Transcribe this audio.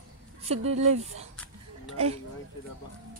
C'est des les. Eh.